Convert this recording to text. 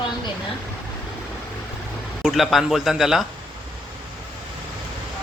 Strong आहे ना. कुठला पान बोलता त्याला?